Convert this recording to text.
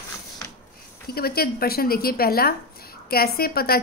ठीक है बच्चे, प्रश्न देखिए पहला, कैसे पता